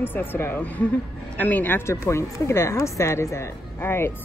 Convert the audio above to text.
That's what I mean, after points. Look at that. How sad is that? All right.